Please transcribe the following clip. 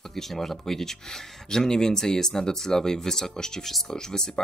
Faktycznie można powiedzieć, że mniej więcej jest na docelowej wysokości wszystko już wysypane.